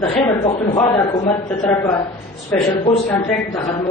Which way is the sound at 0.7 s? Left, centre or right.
Centre.